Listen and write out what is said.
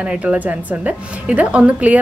ആയിട്ടുള്ള ചാൻസ് ഉണ്ട്. ഇത് ഒന്ന് ക്ലിയർ.